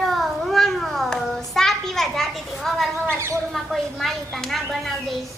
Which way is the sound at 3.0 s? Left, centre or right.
Right.